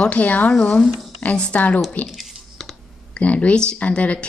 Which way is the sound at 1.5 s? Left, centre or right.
Left.